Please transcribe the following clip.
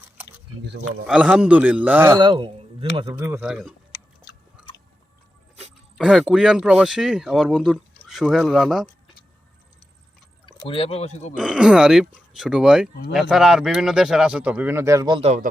কিছু বলো। আলহামদুলিল্লাহ। 2 মাস 2 বছর আগে। হ্যাঁ, কোরিয়ান প্রবাসী আমার বন্ধু সোহেল রানা, কোরিয়া প্রবাসী কবে? আরিফ ছোট ভাই। এছাড়া আর বিভিন্ন দেশের আছে তো, বিভিন্ন দেশ বলতে হবে তো।